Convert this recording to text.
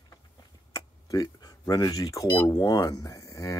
The Renogy Core 1.